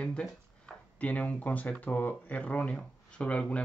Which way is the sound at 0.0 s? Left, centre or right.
Centre.